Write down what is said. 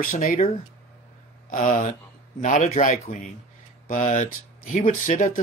Impersonator, not a drag queen, but he would sit at the